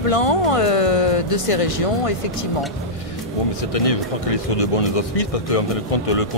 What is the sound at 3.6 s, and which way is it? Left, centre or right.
Speech, left.